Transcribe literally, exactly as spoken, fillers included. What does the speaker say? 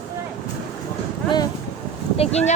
เอออยากกินยา